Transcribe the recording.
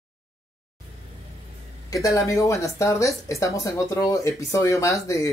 ¿Qué tal, amigo? Buenas tardes. Estamos en otro episodio más de